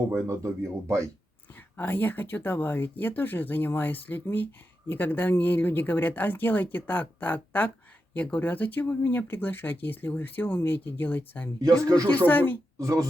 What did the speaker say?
На довіру. Бай. А я хочу добавить, я тоже занимаюсь с людьми, и когда мне люди говорят: «А сделайте так, так, так», я говорю: «А зачем вы меня приглашаете, если вы все умеете делать сами? Я скажу, що Делайте сами». ви зрозуміли.